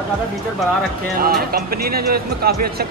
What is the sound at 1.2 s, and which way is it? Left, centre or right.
Speech, right.